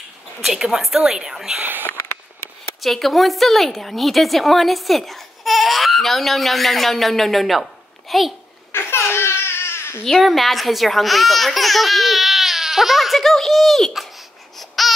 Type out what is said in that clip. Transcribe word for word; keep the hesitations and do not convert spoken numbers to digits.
Jacob wants to lay down. Jacob wants to lay down. He doesn't want to sit up. No, no, no, no, no, no, no, no, no. Hey. You're mad 'cause you're hungry, but we're gonna go eat. We're about to go eat.